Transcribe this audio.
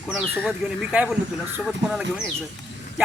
कोणाला सोबत घेऊन ये. मी काय बोललो तुला, सोबत कोणाला घेऊन यायचं?